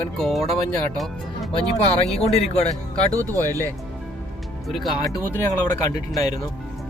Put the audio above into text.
കോടമഞ്ഞാട്ടോ, മഞ്ഞിപ്പോ ഇറങ്ങിക്കൊണ്ടിരിക്കുവാണ്. കാട്ടുപോത്ത് പോയല്ലേ? ഒരു കാട്ടുപോത്തിനെ ഞങ്ങൾ അവിടെ കണ്ടിട്ടുണ്ടായിരുന്നു.